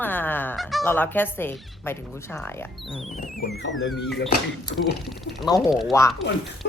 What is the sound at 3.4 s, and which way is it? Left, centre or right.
Speech, left.